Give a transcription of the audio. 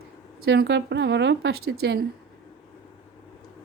Join করার পর আবারও 5টি চেন।